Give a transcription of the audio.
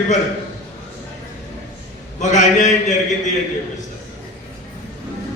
చెప్పారు, మాకు అన్యాయం జరిగింది అని చెప్పేస్తారు.